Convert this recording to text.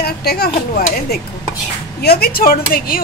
आटे का हलवा है, देखो ये भी छोड़ देगी।